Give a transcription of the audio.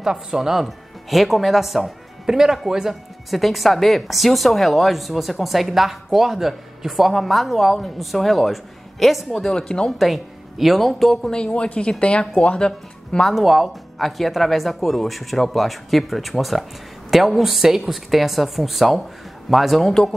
Tá funcionando? Recomendação. Primeira coisa, você tem que saber se o seu relógio, se você consegue dar corda de forma manual no seu relógio. Esse modelo aqui não tem, e eu não tô com nenhum aqui que tenha corda manual aqui através da coroa. Deixa eu tirar o plástico aqui para te mostrar. Tem alguns Seikos que tem essa função, mas eu não tô com